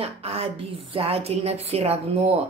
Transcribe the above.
Обязательно все равно.